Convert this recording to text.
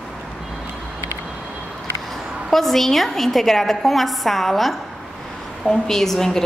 Cozinha integrada com a sala, com piso em